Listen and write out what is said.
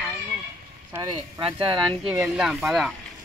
సరే, ప్రచారానికి వెళ్దాం పద.